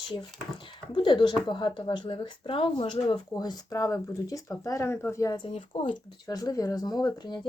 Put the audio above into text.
Буде дуже багато важливих справ, можливо, в когось справи будуть із паперами пов'язані, в когось будуть важливі розмови, прийняття.